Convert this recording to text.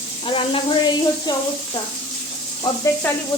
আর রান্নাঘরের এই হচ্ছে অবস্থা, অর্ধেক টালি।